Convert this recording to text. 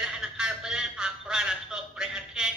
Qaar badan aa qoraalaa soo qoray arkeen.